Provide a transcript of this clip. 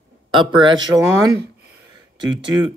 Upper echelon. Do, do,